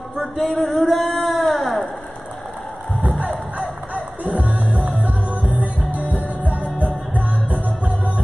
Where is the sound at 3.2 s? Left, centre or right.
Right.